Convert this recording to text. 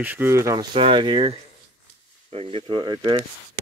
Screws on the side here. If I can get to it right there.